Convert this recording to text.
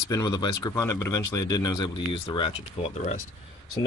Spin with a vice grip on it, but eventually I did, and I was able to use the ratchet to pull out the rest. So